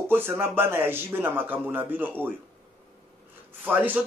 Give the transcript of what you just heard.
Kokotisa na bana ya JB na makambo na bino oyo. Fally so.